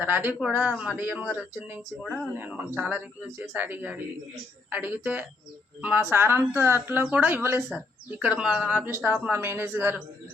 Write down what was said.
అది కూడా మా డిఎం గారు వచ్చిన నుంచి కూడా నేను చాలా రిక్వెస్ట్ చేసి అడిగితే మా సార్ అంతా అట్లా కూడా ఇవ్వలేదు సార్. ఇక్కడ మా ఆఫీస్ స్టాఫ్, మా మేనేజర్ గారు.